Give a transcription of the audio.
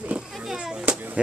Hi, Daddy.